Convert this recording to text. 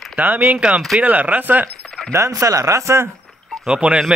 También campera la raza. Danza la raza. Lo voy a poner el